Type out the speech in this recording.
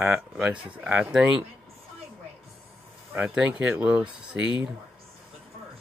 I think it will succeed.